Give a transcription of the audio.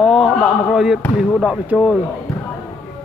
ដកមកក្រោយទៀត លីហួរដកបញ្ចូល។